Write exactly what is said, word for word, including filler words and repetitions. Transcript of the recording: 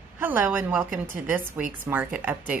Hello and welcome to this week's market update.